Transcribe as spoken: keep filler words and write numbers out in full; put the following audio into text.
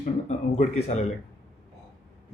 पण उघडकीस आलेलं आहे.